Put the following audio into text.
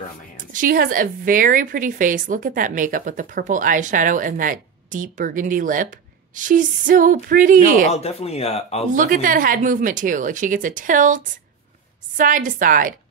Around my hands. She has a very pretty face. Look at that makeup with the purple eyeshadow and that deep burgundy lip. She's so pretty. No, I'll definitely Look at that head movement too. Like she gets a tilt side to side.